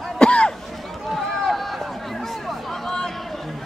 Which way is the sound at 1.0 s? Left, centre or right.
Centre.